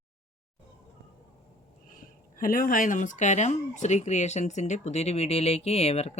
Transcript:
Hello, hi, നമസ്കാരം. ശ്രീ ക്രിയേഷൻസിന്റെ പുതിയൊരു വീഡിയോയിലേക്ക് ഏവർക്കും.